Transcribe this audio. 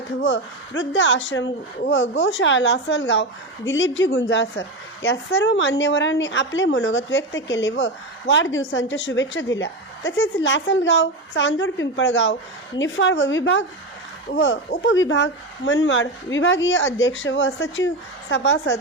व वृद्ध आश्रम व गोशाळा लासलगाव दिलीपजी गुंजाळ सर या सर्व मान्यवरांनी आपले मनोगत व्यक्त केले व वाढदिवसांच्या शुभेच्छा दिल्या. तसेच लासलगाव, चांदवड, पिंपळगाव, निफाड व विभाग व उपविभाग मनमाड विभागीय अध्यक्ष व सचिव, सभासद.